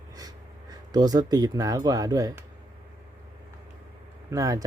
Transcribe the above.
ตัว Street หนากว่าด้วย น่าจะ